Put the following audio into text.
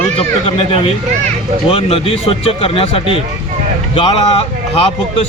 जप्त करण्यात यावी व नदी स्वच्छ करण्यासाठी गाळ हा फक्त.